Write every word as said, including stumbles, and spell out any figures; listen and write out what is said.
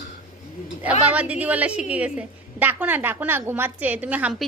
বাবা দিদি বলা শিখে গেছে। ডাকো না, ডাকো না, ঘুমাচ্ছে। তুমি হাম্পি।